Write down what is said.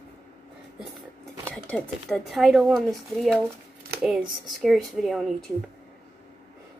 The title on this video is Scariest Video on YouTube.